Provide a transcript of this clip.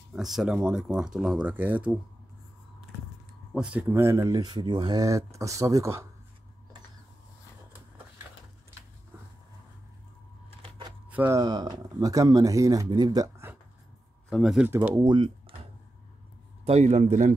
السلام عليكم ورحمة الله وبركاته. واستكمالا للفيديوهات السابقة، فمكان ما نهينا بنبدأ. فما زلت بقول تايلاند لن.